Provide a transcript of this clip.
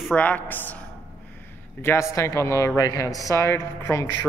Racks, gas tank on the right hand side, chrome